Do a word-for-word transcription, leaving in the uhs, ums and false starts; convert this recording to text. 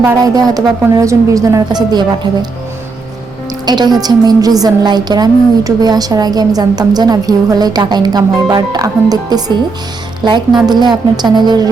বাড়াই দেয়, হয়তো বা পনেরো জন বিশ জনের কাছে দিয়ে পাঠাবে। এটাই হচ্ছে মেইন রিজন লাইকের। আমি ইউটিউবে আসার আগে আমি জানতাম যে না, ভিউ হলেই টাকা ইনকাম হয়, বাট এখন দেখতেছি লাইক না দিলে আপনার চ্যানেলের।